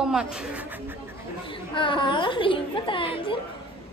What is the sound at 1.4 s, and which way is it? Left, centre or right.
A woman's voice, centre.